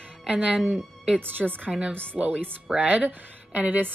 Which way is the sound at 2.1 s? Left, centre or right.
Right.